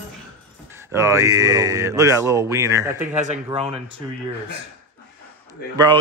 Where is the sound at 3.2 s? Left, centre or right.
Centre.